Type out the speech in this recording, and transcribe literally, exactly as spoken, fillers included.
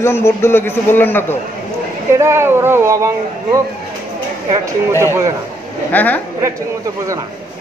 জন vote দিল, কিছু বললেন না তো? এটা ওরা অবাং লোক, এরা ঠিক মতো বোঝে না। হ্যাঁ হ্যাঁ, এরা ঠিক মতো বোঝে না।